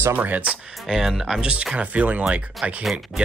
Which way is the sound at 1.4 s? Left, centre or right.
Right.